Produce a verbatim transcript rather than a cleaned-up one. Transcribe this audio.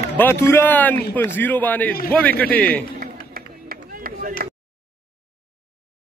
باتوران په زیرو باندې دوه ویکټې.